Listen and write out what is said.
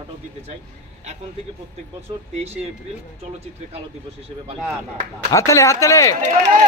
দিতে চাই। এখন থেকে প্রত্যেক বছর 23শে এপ্রিল চলচ্চিত্রে কালো দিবস হিসেবে পালিত হবে। হাততালি, হাততালি।